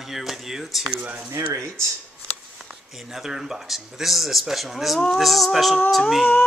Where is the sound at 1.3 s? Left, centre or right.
Right.